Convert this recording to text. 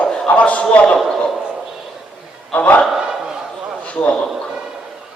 আবার 1.25 লক্ষ, আবার 1.25 লক্ষ।